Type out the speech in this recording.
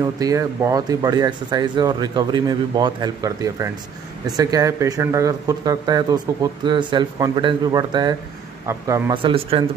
होती है। बहुत ही बढ़िया एक्सरसाइज है और रिकवरी में भी बहुत हेल्प करती है फ्रेंड्स। इससे क्या है, पेशेंट अगर खुद करता है तो उसको खुद सेल्फ कॉन्फिडेंस भी बढ़ता है, आपका मसल स्ट्रेंथ।